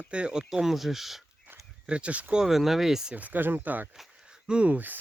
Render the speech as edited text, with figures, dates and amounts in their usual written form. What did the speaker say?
О тому же ж рычажкове на висів, скажімо так. Ну,